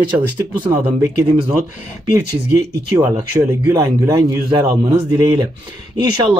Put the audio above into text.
Çalıştık. Bu sınavdan beklediğimiz not bir çizgi iki yuvarlak. Şöyle gülen gülen yüzler almanız dileğiyle. İnşallah.